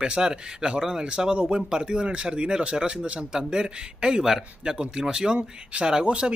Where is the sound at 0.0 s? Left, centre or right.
Centre.